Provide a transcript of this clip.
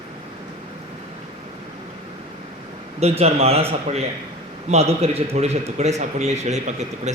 दोन चार माळा सापडल्या, माधुकरीचे थोडेसे तुकडे सापडले, शिळेपाके तुकडे.